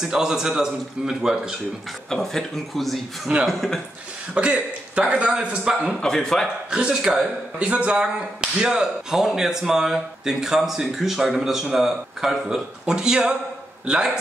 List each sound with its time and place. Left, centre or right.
0.0 s speech: centre
2.0 s a man's voice: centre
4.3 s speech: right
5.9 s speech: centre
6.7 s speech: centre